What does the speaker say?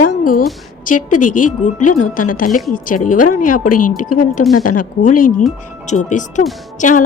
చెట్టు దిగి గుడ్లను తన తల్లికి ఇచ్చాడు. యువరాణి అప్పుడు ఇంటికి వెళ్తున్న తన కూలీని చూపిస్తూ చాలా.